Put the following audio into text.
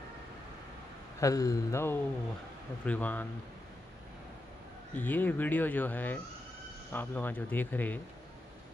Hello everyone, ये video जो है आप लोग जो देख रहे।